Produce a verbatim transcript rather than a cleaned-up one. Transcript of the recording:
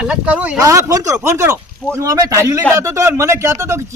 હાલત કરું. હા હા, ફોન કરો, ફોન કરો. હું અમે ધાર્યું લઈ જતો હતો અને મને કહેતો હતો કે.